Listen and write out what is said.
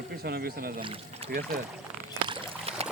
পিছনে পিছনে যান, ঠিক আছে?